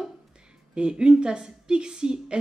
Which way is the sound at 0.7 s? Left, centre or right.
Right.